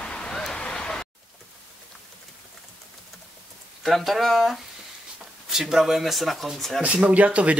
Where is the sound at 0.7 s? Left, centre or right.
Centre.